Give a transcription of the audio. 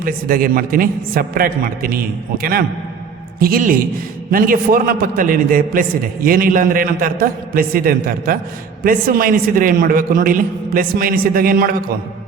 Plus ಇದ್ದಾಗ ಏನು ಮಾಡ್ತೀನಿ? ಸಬ್ಟ್ರ್ಯಾಕ್ಟ್ ಮಾಡ್ತೀನಿ, ಓಕೆನಾ? ಈಗ ಇಲ್ಲಿ ನನಗೆ ಫೋರ್ನ ಪಕ್ಕದಲ್ಲಿ ಏನಿದೆ? ಪ್ಲಸ್ ಇದೆ. ಏನಿಲ್ಲ ಅಂದರೆ ಏನಂತ ಅರ್ಥ? ಪ್ಲಸ್ ಇದೆ ಅಂತ ಅರ್ಥ. ಪ್ಲಸ್ ಮೈನಸ್ ಇದ್ದರೆ ಏನು ಮಾಡಬೇಕು? ನೋಡಿ ಇಲ್ಲಿ, ಪ್ಲಸ್ ಮೈನಸ್ ಇದ್ದಾಗ ಏನು ಮಾಡಬೇಕು?